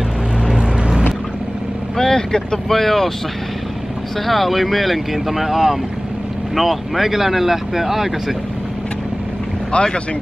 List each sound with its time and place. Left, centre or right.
0.6 s vehicle: right
2.0 s speech: centre
2.7 s speech: centre
4.3 s speech: centre
9.7 s speech: left